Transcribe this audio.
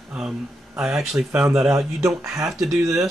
I actually found that out. You don't have to do this.